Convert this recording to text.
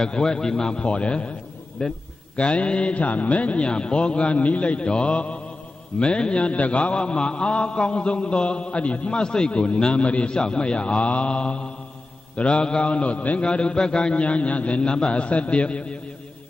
တကွက်ဒီမှာဖော်တယ်။ကိုင်းထမဲ့ညာဘောကနီးလိုက်တော့ မဲ့ညာတကားဝမှာ အားကောင်းဆုံးသော အဲ့ဒီမှတ်စိတ်ကို နာမရေလျှောက်မှတ်ရအောင်။ သူတော်ကောင်းတို့ သင်္ခါရုပ္ပခညာ ညာစဉ်နံပါတ် 11။